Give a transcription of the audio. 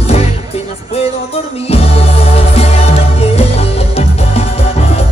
Apenas puedo dormir, pensando si ella me quiere.